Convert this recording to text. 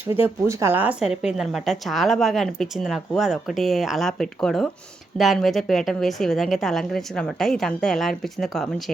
లక్ష్మీదేవి పూజకి అలా సరిపోయిందనమాట. చాలా బాగా అనిపించింది నాకు అదొకటి అలా పెట్టుకోవడం. దాని మీద పీఠం వేసి ఈ విధంగా అయితే అలంకరించడం అనమాట. ఇదంతా ఎలా అనిపించిందో కామెంట్ చేయండి.